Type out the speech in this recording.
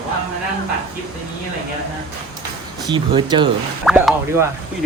ว่ามานั่งตัดคลิปในนี้อะไรเงี้ยนะฮะ คีเพอร์เจอร์ ให้ออกดีกว่า